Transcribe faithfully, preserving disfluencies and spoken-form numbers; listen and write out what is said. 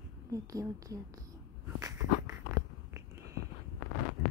ウキウキウキ。